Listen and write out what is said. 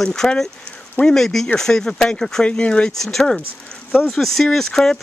Credit. We may beat your favorite bank or credit union rates and terms. Those with serious credit